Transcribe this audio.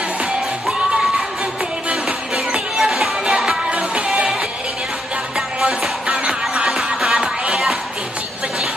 네가 앉은 테이블 위를 뛰어다녀 I don't care. 건드리면 감당 못해. I'm hot hot hot hot fire. 뒤집어지.